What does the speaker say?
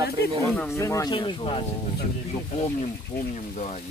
Главное внимание, что помним, помним, да.